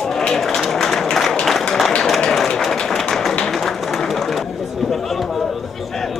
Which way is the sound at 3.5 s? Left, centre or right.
Centre.